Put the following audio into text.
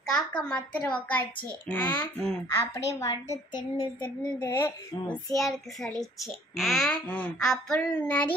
காக்கா மாத்திரம் உக்காச்சு. அப்படியே வண்டு தின்னு தின்னுது ருசியா இருக்கு சொல்லிச்சு. அப்புறம் நிறைய.